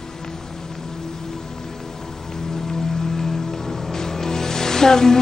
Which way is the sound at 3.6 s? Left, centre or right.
Centre.